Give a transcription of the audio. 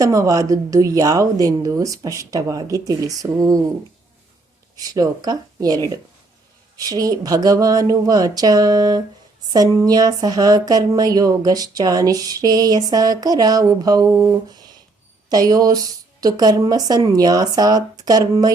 ಉತ್ತಮವಾದದ್ದು ಯಾವುದೆಂದು ಸ್ಪಷ್ಟವಾಗಿ ತಿಳಿಸು. ಶ್ಲೋಕ 2. ಶ್ರೀ ಭಗವಾನುವಾಚ. ಸನ್ಯಾಸಃ ಕರ್ಮಯೋಗಶ್ಚ ನಿಶ್ರೇಯಸಕರಾವುಭೌ ತಯೋಸ್ತು ಕರ್ಮ ಸನ್ಯಾಸಾತ್ ಕರ್ಮ.